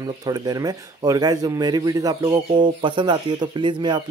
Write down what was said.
हम लोग थोड़ी देर में। और गाइज मेरी वीडियोस आप लोगों को पसंद आती है तो प्लीज़ मैं आप